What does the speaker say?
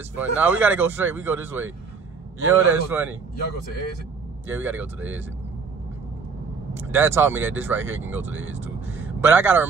It's funny. Nah, we gotta go straight. We go this way. Yo, that's funny. Y'all go to the exit? Yeah, we gotta go to the exit. Dad taught me that this right here can go to the exit too. But I gotta